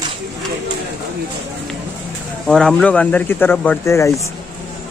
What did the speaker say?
और हम लोग अंदर की तरफ बढ़ते हैं गाइस।